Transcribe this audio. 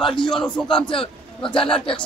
ડીઓનું શું કામ છે? પ્રજાના ટેક્સ.